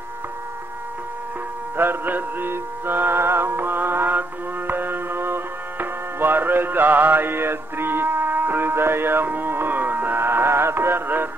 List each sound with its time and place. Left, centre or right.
1.8 s music: right